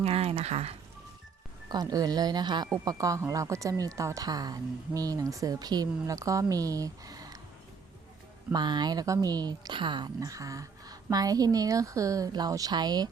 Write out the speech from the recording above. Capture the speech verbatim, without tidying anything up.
ง่ายๆนะคะ ก่อนอื่นเลยนะคะ อุปกรณ์ของเราก็จะมีเตาถ่าน มีหนังสือพิมพ์ แล้วก็มี ไม้แล้วก็มีถ่านนะคะ ไม้ที่นี้ก็คือเราใช้